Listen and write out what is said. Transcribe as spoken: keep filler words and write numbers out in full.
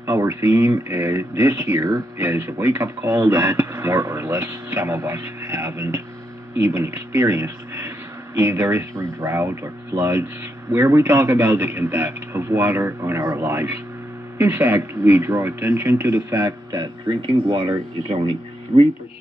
Our theme uh, this year is a wake-up call that more or less some of us haven't even experienced, either through drought or floods, where we talk about the impact of water on our lives. In fact, we draw attention to the fact that drinking water is only three percent.